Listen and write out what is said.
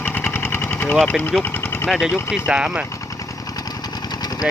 ถือว่าเป็นยุคน่าจะยุคที่3อ่ะ